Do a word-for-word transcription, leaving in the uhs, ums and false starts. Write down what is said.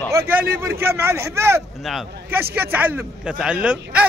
وقال لي بركة مع الحباب. نعم. كاش كتعلم؟ كتعلم.